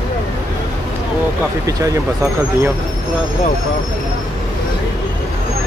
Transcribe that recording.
او کافی پچھے جیاں بساں کھلتیاں۔